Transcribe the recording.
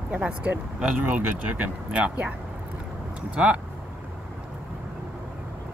Yeah, that's good. That's real good chicken. Yeah. Yeah. It's hot.